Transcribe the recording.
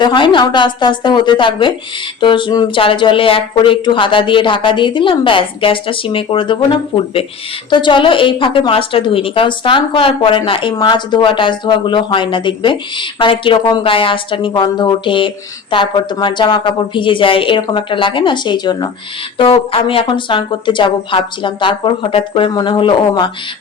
হয় না, ওটা আস্তে আস্তে হতে থাকবে। তো চালে জলে এক করে একটু হাতা দিয়ে ঢাকা দিয়ে দিলাম, ব্যাস গ্যাসটা সিমে করে দেবো না, ফুটবে। তো চলো এই ফাঁকে মাছটা ধুইনি, কারণ স্নান করার পরে না এই মাছ ধোয়া টাছ ধোয়াগুলো হয় না, দেখবে মানে কিরকম গায়ে আষ্টানি গন্ধ ওঠে, তারপর তোমার জামা কাপড় ভিজে যায়, এরকম একটা লাগে না, সেই জন্য। তো আমি এখন স্নান করতে যাব ভাবছিলাম, তারপর হঠাৎ করে মনে হলো ও মা,